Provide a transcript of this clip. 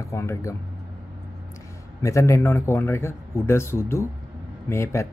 කෝනර් එක ගමු. මෙතනට එන්න ඕනේ කෝනර් එක උඩ සුදු මේ පැත්ත.